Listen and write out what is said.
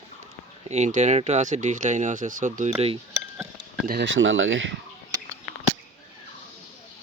ইন্টারনেটও আছে, ডিশ লাইনও আছে, সব দুইটাই দেখাশোনা লাগে।